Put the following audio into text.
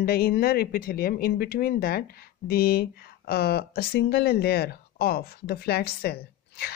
The inner epithelium, in between that the a single layer of the flat cell.